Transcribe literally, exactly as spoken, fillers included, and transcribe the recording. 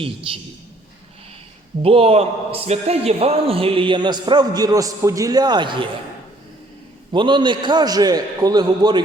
Бо святе Євангеліє насправді розподіляє. Воно не каже, коли говорить.